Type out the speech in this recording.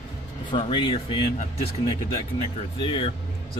The front radiator fan, I've disconnected that connector there so